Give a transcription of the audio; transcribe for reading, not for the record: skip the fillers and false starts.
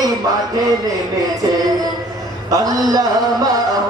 মাঠে নেমেছে। আল্লামা।